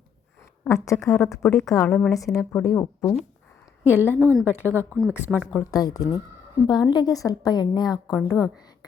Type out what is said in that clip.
ಅಚ್ಚ ಖಾರದ ಪುಡಿ, ಕಾಳು ಮೆಣಸಿನ ಪುಡಿ, ಉಪ್ಪು ಎಲ್ಲನೂ ಒಂದು ಬಟ್ಲಿಗೆ ಹಾಕ್ಕೊಂಡು ಮಿಕ್ಸ್ ಮಾಡ್ಕೊಳ್ತಾ ಇದ್ದೀನಿ. ಬಾಣಲೆಗೆ ಸ್ವಲ್ಪ ಎಣ್ಣೆ ಹಾಕ್ಕೊಂಡು.